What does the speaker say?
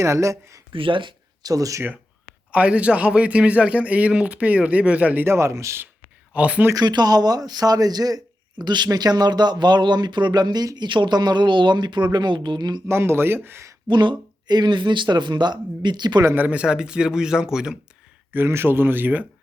Genelde güzel çalışıyor. Ayrıca havayı temizlerken Air Multiplier diye bir özelliği de varmış. Aslında kötü hava sadece dış mekanlarda var olan bir problem değil, iç ortamlarda da olan bir problem olduğundan dolayı bunu evinizin iç tarafında bitki polenleri, mesela bitkileri bu yüzden koydum. Görmüş olduğunuz gibi.